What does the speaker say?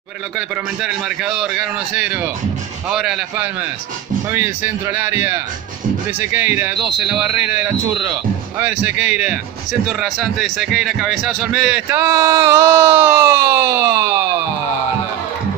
Para el local para aumentar el marcador, gana 1-0. Ahora Las Palmas. Va a venir el centro al área de Sequeira, 2 en la barrera de la Churro. A ver Sequeira, centro rasante de Sequeira, cabezazo al medio, está ¡gol!